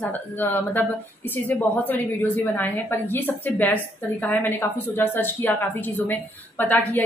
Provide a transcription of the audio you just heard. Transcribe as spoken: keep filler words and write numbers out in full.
मतलब इस चीज़ में बहुत से मैंने वीडियोज़ भी बनाए हैं, पर ये सबसे बेस्ट तरीका है। मैंने काफ़ी सोचा, सर्च किया, काफ़ी चीज़ों में पता किया।